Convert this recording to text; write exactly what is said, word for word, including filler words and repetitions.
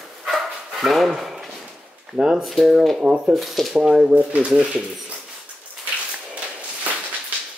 Non, non-sterile office supply requisitions.